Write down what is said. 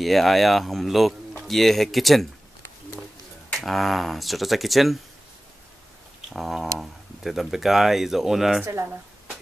ये आया हम लोग, ये है किचन। हाँ, छोटा सा kitchen. The guy is the owner. Mr. Lana.